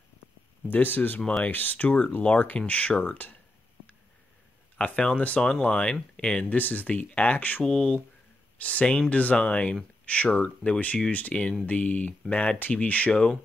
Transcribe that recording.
This is my Stuart Larkin shirt. I found this online, and this is the actual same design shirt that was used in the Mad TV show.